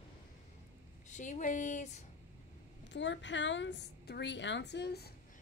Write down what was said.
She weighs 4 pounds, 3 ounces.